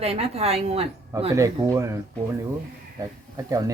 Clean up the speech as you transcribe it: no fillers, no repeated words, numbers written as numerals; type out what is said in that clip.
ได้มาทายงวด เอาแต่เลขปูน่ะปูมันอยู่แต่เขาเจ้า